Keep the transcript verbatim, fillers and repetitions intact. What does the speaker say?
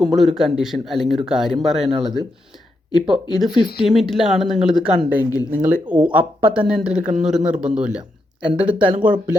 ഒരു കണ്ടീഷൻ അല്ലെങ്കിൽ ഒരു കാര്യം പറയാനുള്ളത്, ഇപ്പോൾ ഇത് ഫിഫ്റ്റീൻ മിനിറ്റിലാണ് നിങ്ങളിത് കണ്ടെങ്കിൽ നിങ്ങൾ അപ്പം തന്നെ എൻട്രി എടുക്കണം എന്നൊരു നിർബന്ധമില്ല. എൻട്രി എടുത്താലും കുഴപ്പമില്ല.